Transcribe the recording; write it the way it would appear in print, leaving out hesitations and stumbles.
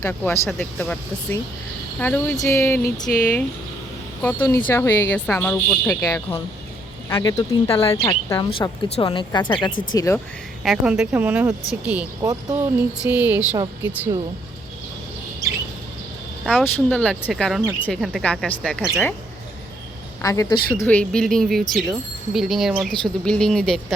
কুয়াশা দেখতে পারতেছি। আর ওই যে নিচে কত নিচা হয়ে গেছে আমার উপর থেকে এখন। আগে তো তিনতলায় থাকতাম, সব কিছু অনেক কাছাকাছি ছিল। এখন দেখে মনে হচ্ছে কি কত নিচে সব কিছু। তাও সুন্দর লাগছে, কারণ হচ্ছে এখান থেকে আকাশ দেখা যায়। আগে তো শুধু এই বিল্ডিং ভিউ ছিল, বিল্ডিংয়ের মধ্যে শুধু বিল্ডিংই দেখতাম।